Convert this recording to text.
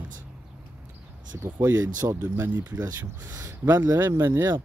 C'est pourquoi il y a une sorte de manipulation. Ben, de la même manière,